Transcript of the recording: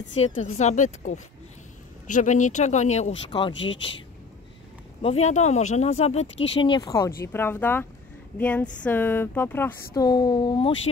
Tych zabytków, żeby niczego nie uszkodzić, bo wiadomo, że na zabytki się nie wchodzi, prawda? Więc po prostu musi.